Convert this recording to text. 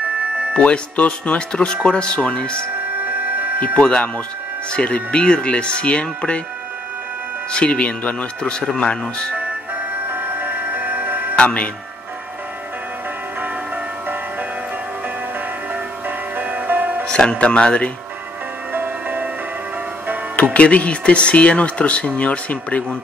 puestos nuestros corazones y podamos servirle siempre sirviendo a nuestros hermanos. Amén. Santa Madre, tú que dijiste sí a nuestro Señor sin preguntar,